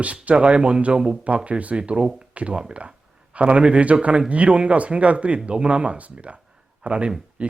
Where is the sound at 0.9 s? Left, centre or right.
Centre.